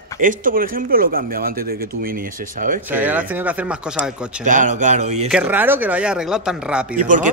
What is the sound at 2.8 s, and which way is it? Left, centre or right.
Speech, centre.